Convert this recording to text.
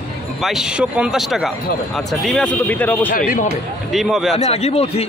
2250 টাকা। আচ্ছা, ডিম আছে তো ভিতরে অবশ্যই? ডিম হবে, ডিম হবে। আমি আগে বলছি।